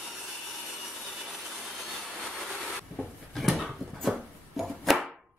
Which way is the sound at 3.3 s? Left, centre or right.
Centre.